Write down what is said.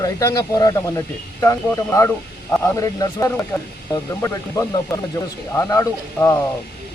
రైతాంగ పోరాటం అన్నట్టే. రైతాంగ పోరాటం నాడు ఆమిరెడ్డి నరసింహారావు వెంబడి ఆనాడు.